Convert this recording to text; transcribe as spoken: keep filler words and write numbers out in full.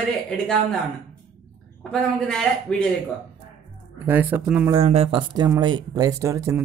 എടുക്കാവുന്നതാണ്. അപ്പോൾ നമുക്ക് നേരെ വീഡിയോയിലേക്ക് പോകാം. ഗൈസ്, അപ്പോൾ നമ്മൾ വേണ്ട ഫസ്റ്റ് നമ്മൾ പ്ലേ സ്റ്റോറിൽ ചെന്ന്.